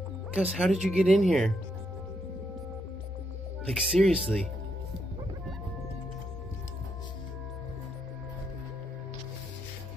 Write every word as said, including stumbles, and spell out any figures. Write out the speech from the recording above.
Gus, how did you get in here? Like, seriously.